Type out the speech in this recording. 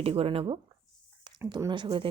করে নেব। তোমরা সবাই।